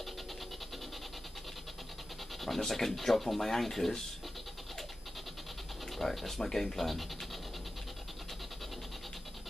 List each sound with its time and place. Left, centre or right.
2.4 s speech: centre
5.9 s speech: centre